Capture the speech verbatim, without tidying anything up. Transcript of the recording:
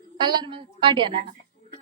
Colour ಪಾಡ್ಯಾನ.